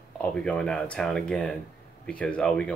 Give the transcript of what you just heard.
I'll be going out of town again because I'll be